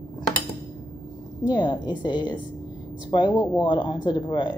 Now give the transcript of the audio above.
Yeah, it says spray with water onto the brush.